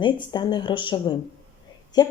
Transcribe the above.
Стане грошовим. Як